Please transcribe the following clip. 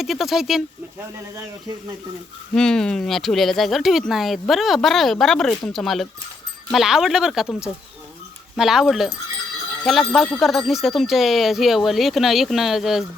तिथंच आहे ते. मग ठेवलेल्या जागेवर ठेवत नाही तुम्ही. या ठेवलेल्या जागेवर ठेवीत नाहीत. बरं बरं, बरोबर आहे तुमचं मालक. मला आवडलं बरं का तुमचं, मला आवडलं. ह्यालाच बायको करतात नुसतं तुमचे हे एकनं एकनं.